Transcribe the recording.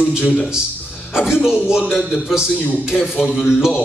Judas. Have you not wondered the person you care for, you love,